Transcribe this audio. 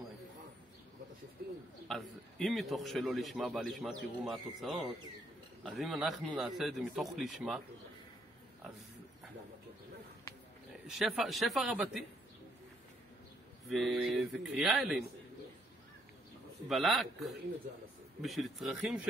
אז אם מתוך שלא לשמה בא לשמה, תראו מה התוצאות. אז אם אנחנו נעשה את זה מתוך לשמה, אז שפע רבתי. וזה קריאה אלינו. בלק, בשביל צרכים.